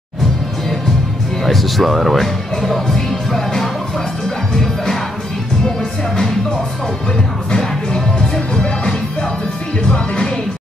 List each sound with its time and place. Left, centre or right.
1.4 s speech: centre
7.5 s music: left
9.8 s music: left